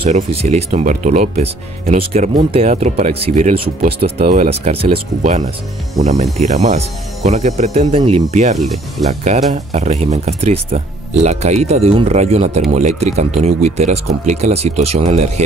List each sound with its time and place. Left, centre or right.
0.1 s speech: right
8.5 s speech: centre
9.5 s speech: right